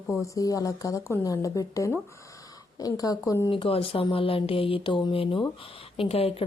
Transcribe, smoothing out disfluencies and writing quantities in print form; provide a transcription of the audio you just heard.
పోసి అలా కదా కొన్ని ఎండబెట్టాను. ఇంకా కొన్ని గాజు సామాన్లు లాంటివి అవి తోమాను. ఇంకా ఇక్కడ.